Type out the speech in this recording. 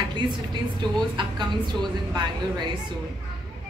At least 15 stores, upcoming stores in Bangalore very soon.